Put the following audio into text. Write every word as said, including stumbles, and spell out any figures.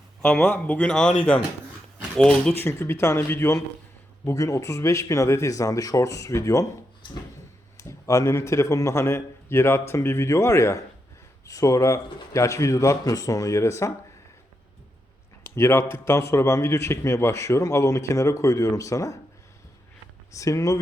Ama bugün aniden oldu çünkü bir tane videon bugün otuz beş bin adet izlendi, shorts videon. Annenin telefonunu hani yere attığın bir video var ya. Sonra gerçi videoda atmıyorsun onu yere sen. Yere attıktan sonra ben video çekmeye başlıyorum. Al onu kenara koy diyorum sana. Senin o